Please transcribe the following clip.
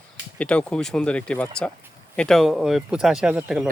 এটাও খুবই সুন্দর একটি বাচ্চা। এটাও 85,000 টাকা।